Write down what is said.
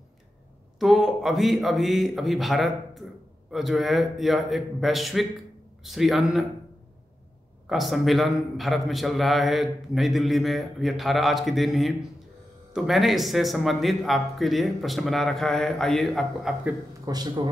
तो अभी अभी अभी भारत जो है यह एक वैश्विक श्री अन्न का सम्मेलन भारत में चल रहा है नई दिल्ली में, अभी 18 आज के दिन ही। तो मैंने इससे संबंधित आपके लिए प्रश्न बना रखा है। आइए आपके क्वेश्चन को।